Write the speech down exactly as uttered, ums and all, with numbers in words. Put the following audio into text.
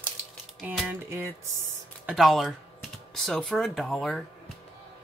And it's a dollar. So for a dollar,